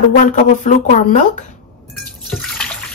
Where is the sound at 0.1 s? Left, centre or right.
Left.